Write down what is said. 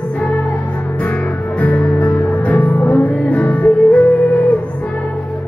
Falling to pieces.